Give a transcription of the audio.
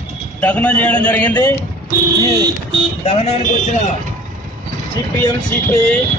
దహనం చేయడం జరిగింది. ఈ దహనానికి వచ్చిన సిపిఎం, సిపిఐ.